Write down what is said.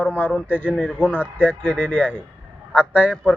मारून त्याची निर्घृण हत्या केलेली आहे. आता हे.